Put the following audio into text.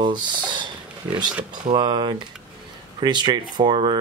Here's the plug. Pretty straightforward.